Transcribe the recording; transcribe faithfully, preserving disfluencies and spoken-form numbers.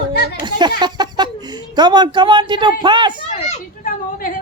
Come on, come on, Titu, fast.